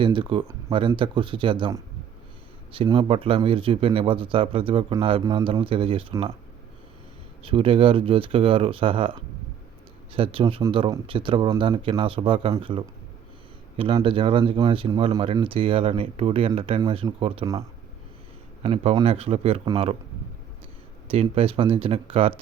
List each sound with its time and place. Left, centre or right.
0.0 s speech: centre
7.4 s speech: right
18.6 s speech: right
21.1 s speech: right